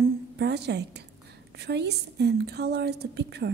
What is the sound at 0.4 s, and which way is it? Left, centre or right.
A woman's voice, right.